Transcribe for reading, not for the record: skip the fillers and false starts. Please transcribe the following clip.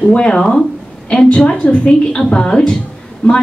Well, and try to think about my